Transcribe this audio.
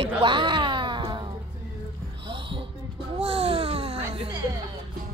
Wow. Wow.